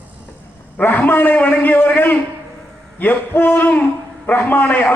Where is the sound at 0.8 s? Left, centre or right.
Left.